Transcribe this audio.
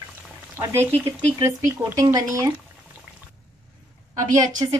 और देखिए कितनी क्रिस्पी कोटिंग बनी है। अब ये अच्छे से